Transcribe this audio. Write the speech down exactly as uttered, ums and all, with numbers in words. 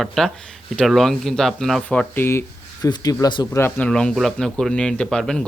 এটা লং কিন্তু আপনারা forty fifty plus উপরে আপনার লংগুলো আপনার করে নিয়ে নিতে পারবেন।